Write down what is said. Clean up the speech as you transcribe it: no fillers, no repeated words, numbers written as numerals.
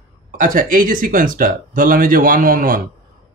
আচ্ছা, এই যে সিকোয়েন্সটা ধরলাম, এই যে 1 1 1।